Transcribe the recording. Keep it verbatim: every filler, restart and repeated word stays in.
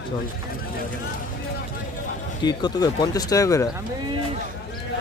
চল। টিকিট কত করে? পঞ্চাশ টাকা করে।